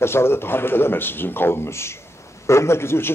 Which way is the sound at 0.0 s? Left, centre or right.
Left.